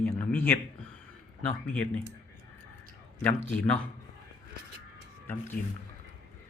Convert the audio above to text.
หยังนะ มีเห็ดเนาะ มีเห็ดนี่ ยำจีนเนาะ ยำจีน